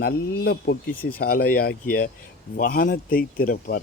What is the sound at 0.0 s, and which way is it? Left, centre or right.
Speech, left.